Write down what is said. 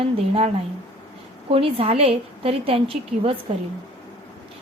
देणार नाही. कोणी झाले तरी त्यांची किवच करील.